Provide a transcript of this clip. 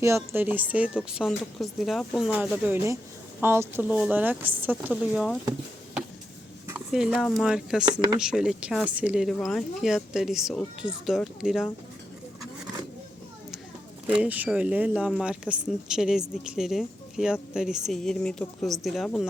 Fiyatları ise 99 lira. Bunlar da böyle altılı olarak satılıyor. Bella markasının şöyle kaseleri var. Fiyatları ise 34 lira. Ve şöyle La markasının çerezlikleri. Fiyatları ise 29 lira. Bunlar.